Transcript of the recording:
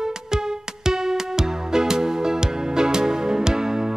(no speech)